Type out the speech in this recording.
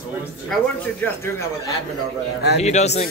I wouldn't suggest doing that with admin over there. He doesn't.